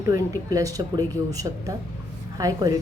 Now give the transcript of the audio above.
20 प्लसच्या पुढे घेऊ शकता. High quality.